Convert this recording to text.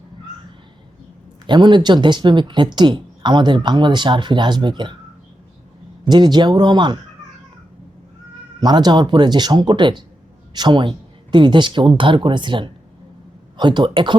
এমন একজন দেশপ্রেমিক নেত্রী আমাদের বাংলাদেশে আর ফিরে আসবে কিনা, যিনি জিয়াউর রহমান মারা যাওয়ার পরে যে সংকটের সময় তিনি দেশকে উদ্ধার করেছিলেন, হয়তো এখন।